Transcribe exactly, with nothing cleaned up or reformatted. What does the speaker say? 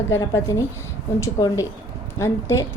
గణపతిని ఉంచుకోండి. అంటే.